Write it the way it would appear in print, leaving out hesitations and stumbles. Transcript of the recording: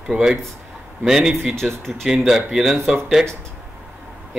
Provides many features to change the appearance of text.